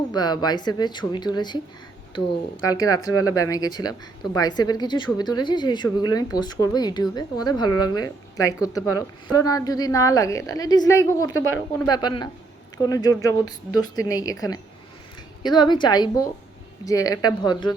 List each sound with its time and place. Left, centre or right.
0.1 s speech: centre
3.1 s speech: left
3.3 s speech: centre
11.3 s speech: left
11.9 s speech: centre